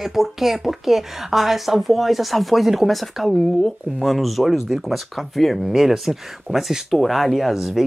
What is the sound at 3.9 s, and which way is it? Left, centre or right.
Speech, centre.